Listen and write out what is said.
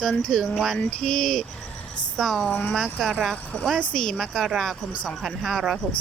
จนถึงวันที่ 2 มกราคมว่า 4 มกราคม